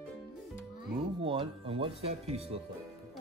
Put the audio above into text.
Move one, and what's that piece look like?